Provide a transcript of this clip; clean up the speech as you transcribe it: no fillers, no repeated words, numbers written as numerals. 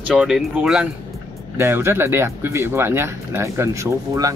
cho đến vô lăng đều rất là đẹp quý vị và các bạn nhé. Đấy, cần số vô lăng.